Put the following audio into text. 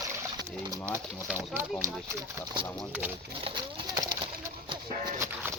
এই মাছ মোটামুটি কম বেশি কাতলা মাছ ধরেছে।